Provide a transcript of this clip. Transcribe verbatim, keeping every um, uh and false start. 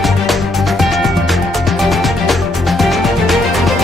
(no speech)